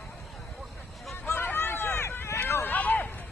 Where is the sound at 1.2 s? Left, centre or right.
Left.